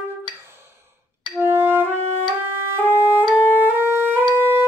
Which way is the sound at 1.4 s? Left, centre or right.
Right.